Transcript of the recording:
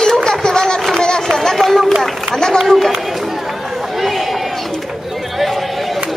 Lucas te va a dar tu medalla. Anda con Lucas, anda con Lucas.